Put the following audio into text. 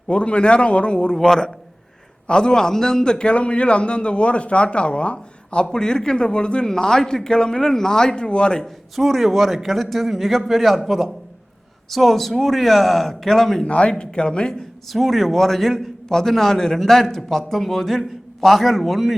ஒரு மணி நேரம் வரும் ஒரு ஓரை. அதுவும் அந்தந்த கிழமையில் அந்தந்த ஓரை ஸ்டார்ட் ஆகும். அப்படி இருக்கின்ற பொழுது ஞாயிற்றுக்கிழமையில் ஞாயிற்று ஓரை சூரிய ஓரை கிடைத்தது மிகப்பெரிய அற்புதம். ஸோ சூரிய கிழமை ஞாயிற்றுக்கிழமை சூரிய ஓரையில் 14/2019 பகல் 1.